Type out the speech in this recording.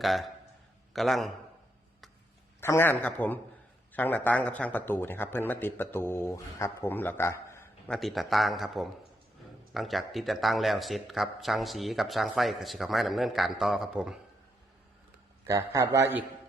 ก็ กำลัง ทำงานครับผมช่างหน้าต่างกับช่างประตูนี่ครับเพิ่นมาติดประตูครับผมแล้วก็ มาติดหน้าต่างครับผม หลังจากติดหน้าต่างแล้วเสร็จครับช่างสีกับช่างไฟก็สิเข้ามาดำเนินการต่อครับผม ก็คาดว่าอีก